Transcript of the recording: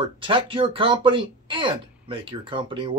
Protect your company and make your company work.